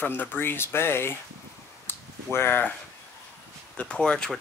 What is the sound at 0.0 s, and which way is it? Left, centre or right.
Speech, left.